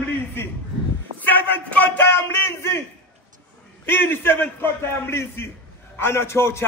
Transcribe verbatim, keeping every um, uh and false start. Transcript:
Mlinzi. Seventh quarter ya mlinzi. Hii ni seventh quarter ya mlinzi. Anachocha.